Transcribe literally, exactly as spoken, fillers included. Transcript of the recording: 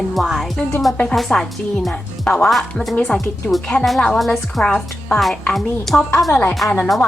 Y จริงๆมันเป็นภาษาจีนอะแต่ว่ามันจะมีภาษาอังกฤษอยู่แค่นั้นแหละว่า Let's Craft by Annie pop up หลายๆอันนะน้ำหวาน